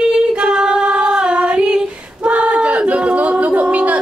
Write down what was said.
光。じゃあ、どこみんな。